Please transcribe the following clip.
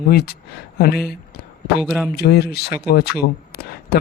Movies અને programme જોઈ શકો છો.